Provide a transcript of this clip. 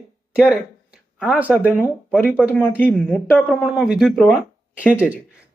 ત્યારે આ સાધનો પરિપથમાંથી મોટા પ્રમાણમાં વિદ્યુત પ્રવાહ ખેંચે છે.